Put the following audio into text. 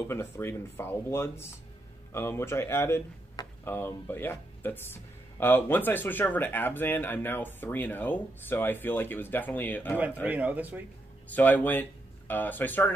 Open a Thraben Foulbloods, which I added. But yeah, that's... Once I switched over to Abzan, I'm now 3-0, so I feel like it was definitely... You went 3-0 this week? So I went... So I started